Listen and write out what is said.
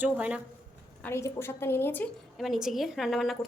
হয় না। আর এই যে প্রসাদটা নিয়ে নিয়েছি, এবার নিচে গিয়ে রান্নাবান্না করতে।